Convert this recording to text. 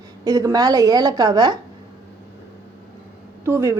இதுக்கு மேலே ஏலக்காவை தூவி.